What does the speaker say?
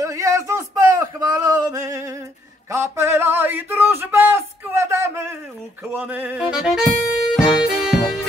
Jezus pochwalony, kapela i drużba składamy ukłony.